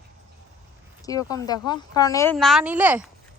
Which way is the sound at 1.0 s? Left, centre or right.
Centre.